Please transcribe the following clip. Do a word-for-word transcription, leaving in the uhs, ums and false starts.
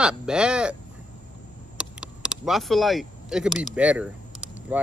Not bad, but I feel like it could be better. Like,